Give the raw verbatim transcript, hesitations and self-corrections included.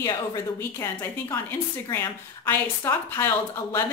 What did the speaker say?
Over the weekend, I think on Instagram, I stockpiled eleven.